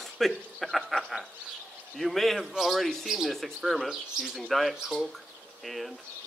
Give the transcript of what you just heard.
You may have already seen this experiment using Diet Coke and